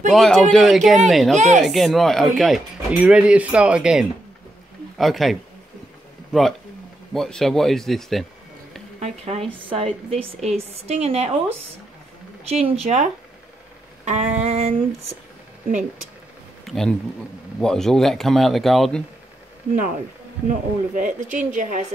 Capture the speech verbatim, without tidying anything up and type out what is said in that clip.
Right, I'll do it again, then. I'll yes. do it again. Right, okay. Are you ready to start again? Okay. Right. What? So what is this then? Okay, so this is stinger nettles, ginger, and mint. And what, has all that come out of the garden? No, not all of it. The ginger hasn't.